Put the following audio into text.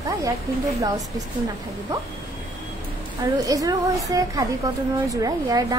ইয়াত কিন্তু ব্লাউজ পিচটো নাথাকিব। আৰু এইযোৰ হৈছে খাদী কটনৰ যোৰা, ইয়াৰ দাম।